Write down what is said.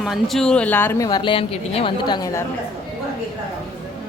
மஞ்சு எல்லாருமே வரலையான்னு கேட்டீங்க, வந்துட்டாங்க எல்லாருமே.